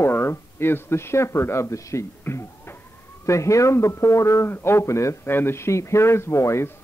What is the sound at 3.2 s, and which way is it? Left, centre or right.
A man's voice, left.